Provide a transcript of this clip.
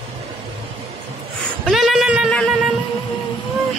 No, no, no, no, no, no, no, no.